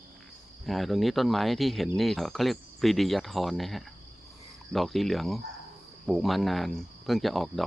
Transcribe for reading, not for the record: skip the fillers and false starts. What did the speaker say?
ตรงนี้ต้นไม้ที่เห็นนี่เขาเรียกปรีดียาธรนะฮะ ดอกสีเหลือง ปลูกมานานเพิ่งจะออกดอก